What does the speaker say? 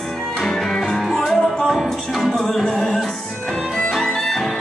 Welcome to burlesque.